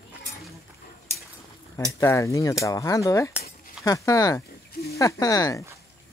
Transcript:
Ahí está el niño trabajando, ¿ves?